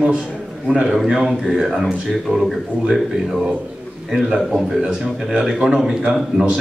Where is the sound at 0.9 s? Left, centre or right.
Centre.